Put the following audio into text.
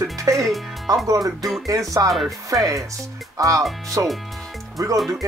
Today, I'm going to do Insider Fast. So we're going to do